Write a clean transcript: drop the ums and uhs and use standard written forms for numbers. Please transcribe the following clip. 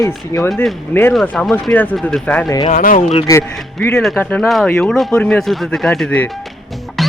இங்கே வந்து நேரில் செம்ம ஸ்பீடாக சுற்றுது ஃபேனு. ஆனால் உங்களுக்கு வீடியோவில் காட்டினா எவ்வளோ பொறுமையாக சுற்றுது காட்டுது.